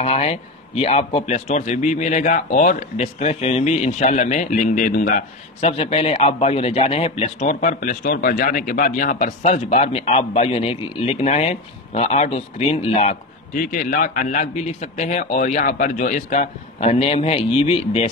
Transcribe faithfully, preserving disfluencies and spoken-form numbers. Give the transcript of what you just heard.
है। ये आपको प्ले स्टोर से भी मिलेगा और डिस्क्रिप्शन में भी इंशाल्लाह मैं लिंक दे दूंगा। सबसे पहले आप भाइयों ने जाना है प्ले स्टोर पर। प्ले स्टोर पर जाने के बाद यहाँ पर सर्च बार में आप भाइयों ने लिखना है auto screen lock, ठीक है, लॉक अनलॉक भी लिख सकते हैं और यहाँ पर जो इसका नेम है ये भी दे।